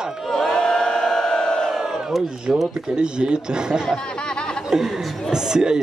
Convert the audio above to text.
Tamo junto, aquele jeito. Isso aí.